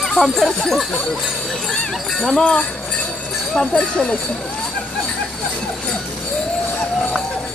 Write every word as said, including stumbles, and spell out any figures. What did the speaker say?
W pampersie. Mamo, w pampersie leci.